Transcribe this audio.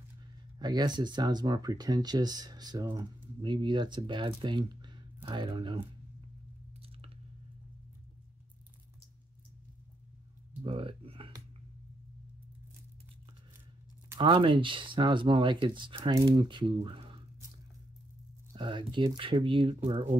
I guess it sounds more pretentious, so maybe that's a bad thing. I don't know. But homage sounds more like it's trying to give tribute, where